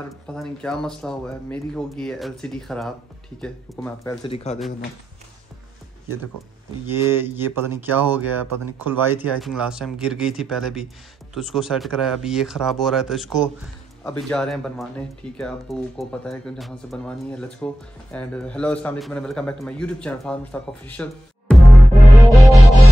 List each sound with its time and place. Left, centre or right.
0.3 s speech: centre
4.2 s a man's voice: left
6.9 s speech: centre
20.8 s music: centre